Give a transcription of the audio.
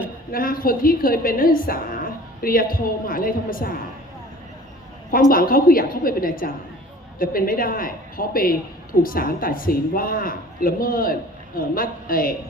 นะคะคนที่เคยเป็นนักศึกษาปริญญาโทมหาลัยธรรมศาสตร์ ความหวังเขาคืออยากเข้าไปเป็นอาจารย์ แต่เป็นไม่ได้ เพราะไปถูกศาลตัดสินว่าละเมิดมา